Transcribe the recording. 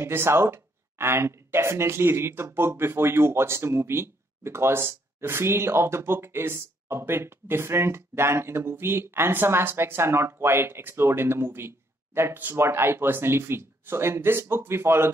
This out and definitely read the book before you watch the movie, because the feel of the book is a bit different than in the movie and some aspects are not quite explored in the movie. That's what I personally feel. So in this book, we follow